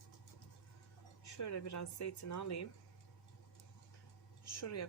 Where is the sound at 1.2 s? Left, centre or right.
Left.